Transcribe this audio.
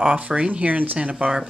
Offering here in Santa Barbara.